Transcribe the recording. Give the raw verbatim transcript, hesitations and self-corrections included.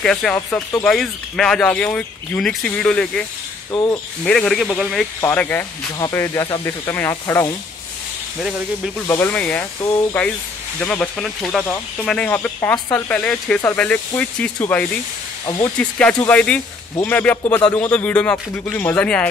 कैसे हैं आप सब। तो गाइज़ मैं आज आ गया हूँ एक यूनिक सी वीडियो लेके। तो मेरे घर के बगल में एक पार्क है जहाँ पे जैसे आप देख सकते हैं मैं यहाँ खड़ा हूँ, मेरे घर के बिल्कुल बगल में ही है। तो गाइज़ जब मैं बचपन में छोटा था तो मैंने यहाँ पे पाँच साल पहले छः साल पहले कोई चीज़ छुपाई थी। अब वो चीज़ क्या छुपाई थी वो मैं अभी आपको बता दूंगा, तो वीडियो में आपको बिल्कुल भी मज़ा नहीं आएगा।